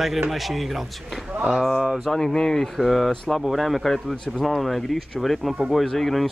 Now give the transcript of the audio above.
Grejo mlajši igralci. V zadnjih dnevih slabo vreme, kar je tudi se poznalo na igrišču, verjetno pogoji za igro niso.